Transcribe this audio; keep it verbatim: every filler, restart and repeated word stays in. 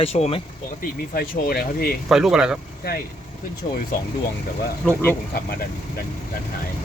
โชว์ไหม ปกติมีไฟโชว์นะครับพี่ ไฟรูปอะไรครับ ใช่ขึ้นโชว์อยู่สองดวงแต่ว่า ลูก ที่ผมขับมาดันดันดันหาย